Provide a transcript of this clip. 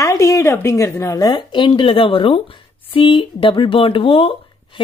Aldehyde அப்படிங்கிறதுனால எண்டில் தான் வரும். C double bond O.